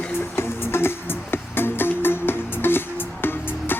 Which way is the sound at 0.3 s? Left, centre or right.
Left.